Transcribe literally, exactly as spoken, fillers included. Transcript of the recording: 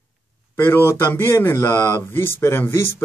Pero también en la víspera, en víspera.